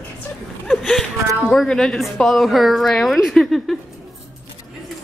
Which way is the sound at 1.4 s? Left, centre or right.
Centre.